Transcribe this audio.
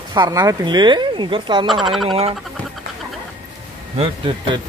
खारना होदोंलै, ओंखारस्लाबनो हानाय नङा।